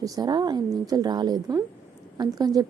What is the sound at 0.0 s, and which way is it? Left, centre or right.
A woman's voice, centre.